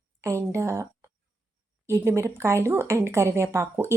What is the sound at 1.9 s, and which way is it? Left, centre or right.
Speech, right.